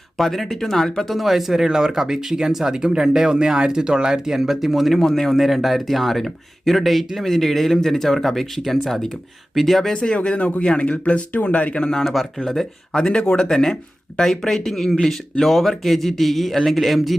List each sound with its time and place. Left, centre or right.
0.2 s speech: centre
1.1 s speech: centre
4.9 s speech: centre
5.4 s speech: centre
9.9 s speech: left
10.2 s speech: left
11.8 s speech: centre